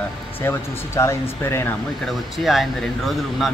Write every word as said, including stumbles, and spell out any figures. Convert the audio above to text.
సేవ చూసి చాలా ఇన్స్పైర్ అయినాము. ఇక్కడ వచ్చి ఆయన రెండు రోజులు ఉన్నాము.